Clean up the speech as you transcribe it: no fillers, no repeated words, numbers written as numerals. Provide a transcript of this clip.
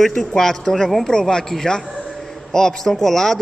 8.4, então já vamos provar aqui já. Ó, pistão colado.